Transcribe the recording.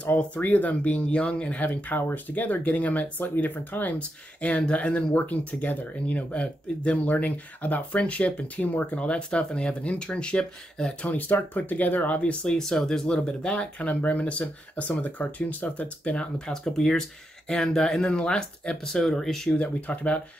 All three of them being young and having powers together, getting them at slightly different times, and then working together, and them learning about friendship and teamwork and all that stuff. And they have an internship that Tony Stark put together, obviously. So there's a little bit of that, kind of reminiscent of some of the cartoon stuff that's been out in the past couple of years. And then the last episode or issue that we talked about